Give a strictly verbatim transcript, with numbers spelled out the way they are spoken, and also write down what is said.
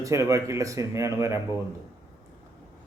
ചിലവാക്കിയുള്ള സിനിമയാണ് വരാൻ പോകുന്നത്.